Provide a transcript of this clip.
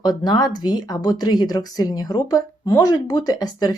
Одна, дві або три гідроксильні групи можуть бути.